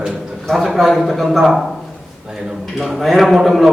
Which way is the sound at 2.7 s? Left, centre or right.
Centre.